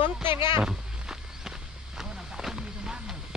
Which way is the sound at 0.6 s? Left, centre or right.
Centre.